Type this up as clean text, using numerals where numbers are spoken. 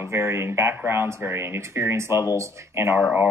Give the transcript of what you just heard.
Varying backgrounds, varying experience levels, and are